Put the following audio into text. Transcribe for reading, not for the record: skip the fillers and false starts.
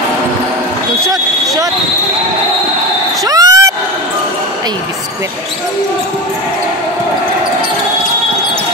Shoot! Shoot! Shoot! Ay, biskwit.